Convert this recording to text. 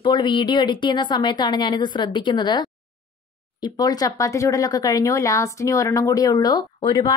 ഇപ്പോൾ video edit ചെയ്യുന്ന സമയത്താണ് ഞാനിത് ശ്രദ്ധിക്കുന്നത്. ഇപ്പോൾ ചപ്പാത്തി ചൂടലൊക്കെ കഴിഞ്ഞു. ലാസ്റ്റിനി ഒരെണ്ണം കൂടിയേ ഉള്ളൂ. ഒരുപാട്.